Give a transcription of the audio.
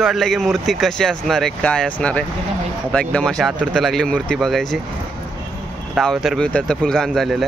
वाटलं की मूर्ती कशी असणार आहे, काय असणार आहे. आता एकदम अशी आतुरता लागली मूर्ती बघायची. आता अवतार बिवतार तर फुल घाण झालेलं आहे.